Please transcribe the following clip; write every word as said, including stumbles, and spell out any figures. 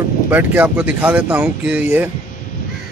बैठ के आपको दिखा देता हूँ कि ये।